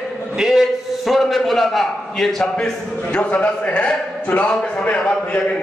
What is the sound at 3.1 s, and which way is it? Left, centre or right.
A man's voice, centre.